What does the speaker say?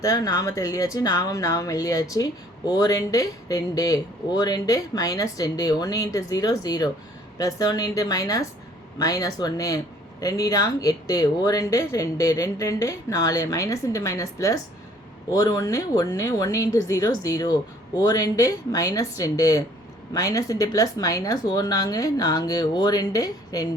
நாமத்தை எழுதியாச்சு, நாமம் நாமம் எழுதியாச்சு. ஓ ரெண்டு ரெண்டு, ஓ ரெண்டு மைனஸ் ரெண்டு, ஒன்று into zero zero, plus ஒன்று into minus minus ஒன்று, ரெண்டு இராங் எட்டு, ஓ ரெண்டு ரெண்டு, ரெண்டு ரெண்டு நாலு, minus into minus plus, ஒரு ஒன்று ஒன்று, ஒன்று into zero zero, ஓ ரெண்டு மைனஸ் ரெண்டு, minus into plus minus, ஓர் நான்கு நான்கு, ஓ ரெண்டு ரெண்டு.